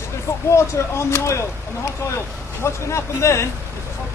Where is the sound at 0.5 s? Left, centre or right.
Left.